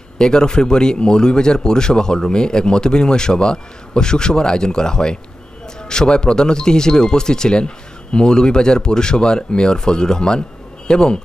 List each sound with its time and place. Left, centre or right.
0.2 s speech: centre